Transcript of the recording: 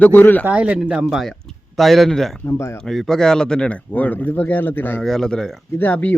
ഇത് കുരുല. തായ്ലൻഡിന്റെ അമ്പായ. തായ്ലൻഡിന്റെ അമ്പായ. ഇപ്പൊ കേരളത്തിന്റെയാണ്. ഇതിപ്പോ കേരളത്തിലെ. കേരളത്തിലെ. ഇത് അബിയു.